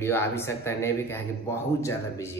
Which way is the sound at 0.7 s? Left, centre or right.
Centre.